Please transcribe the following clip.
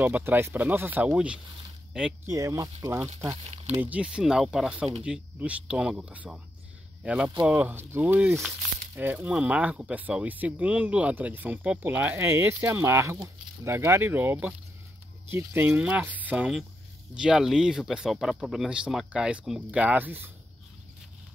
Traz para a nossa saúde é que é uma planta medicinal para a saúde do estômago, pessoal. Ela produz um amargo, pessoal, e segundo a tradição popular, é esse amargo da gariroba que tem uma ação de alívio, pessoal, para problemas estomacais como gases.